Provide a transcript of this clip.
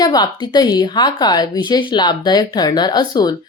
बाबतीतही हा काळ विशेष लाभदायक ठरणार असून.